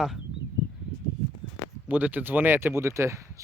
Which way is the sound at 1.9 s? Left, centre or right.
Right.